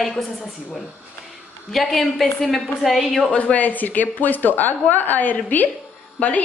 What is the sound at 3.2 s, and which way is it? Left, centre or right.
A woman's voice, left.